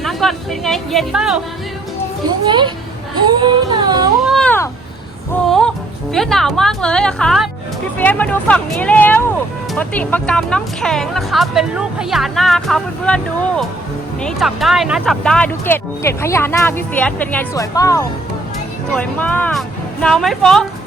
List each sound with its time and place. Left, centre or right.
0.0 s speech: centre
2.5 s singing: centre
4.2 s cat: centre
5.3 s music: centre
6.1 s speech: centre